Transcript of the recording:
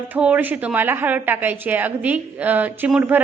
थोडीशी तुम्हाला हळद टाकायची आहे, अगदी चिमूटभर.